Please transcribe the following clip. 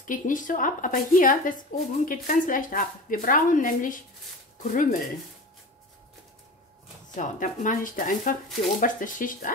Geht nicht so ab, aber hier, das oben geht ganz leicht ab. Wir brauchen nämlich Krümel. So, dann mache ich da einfach die oberste Schicht ab.